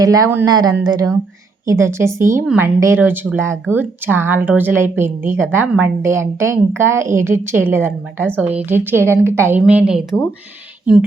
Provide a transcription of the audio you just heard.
ఎలా ఉన్నారు అందరూ? ఇది వచ్చేసి మండే రోజు వ్లాగు. చాలా రోజులు అయిపోయింది కదా మండే అంటే, ఇంకా ఎడిట్ చేయలేదన్నమాట. సో ఎడిట్ చేయడానికి టైమే లేదు. ఇంట్లో.